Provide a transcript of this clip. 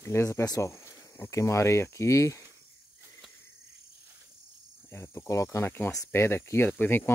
Beleza, pessoal? Coloquei uma areia aqui. Tô colocando aqui umas pedras aqui, ó. Depois vem com